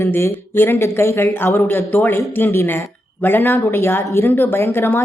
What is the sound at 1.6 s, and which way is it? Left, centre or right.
A woman's voice, left.